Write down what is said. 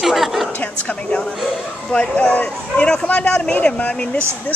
Tents coming down on him. But, you know, come on down to meet him. I mean, this.